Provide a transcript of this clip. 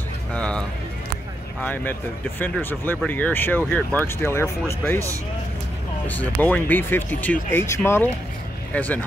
I'm at the Defenders of Liberty Air Show here at Barksdale Air Force Base. This is a Boeing B-52H model, as in